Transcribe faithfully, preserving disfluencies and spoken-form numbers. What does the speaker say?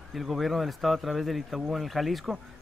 Y el gobierno del estado a través del Itaú en el Jalisco.